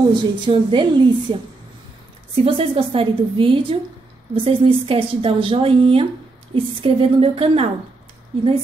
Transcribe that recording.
Gente, uma delícia. Se vocês gostarem do vídeo, vocês não esquecem de dar um joinha e se inscrever no meu canal. E não